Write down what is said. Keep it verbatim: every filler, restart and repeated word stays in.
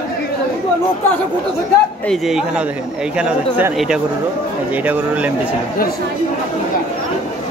এই যে এইখানেও দেখেন, এইখানেও দেখছেন, এইটা গরুরও, এই যে এইটা গরুরও লেম্পি ছিল।